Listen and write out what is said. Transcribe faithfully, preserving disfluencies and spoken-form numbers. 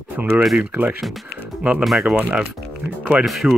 From the Radiant Collection. Not the Mega one. I've quite a few.